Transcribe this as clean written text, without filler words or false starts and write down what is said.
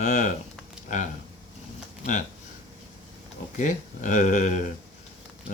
โอเค